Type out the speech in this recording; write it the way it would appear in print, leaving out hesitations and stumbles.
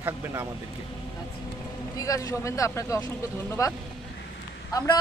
থাকবে না আমাদেরকে। আচ্ছা, ঠিক আছে সৌমেনদা, আপনাকে অসংখ্য ধন্যবাদ। আমরা।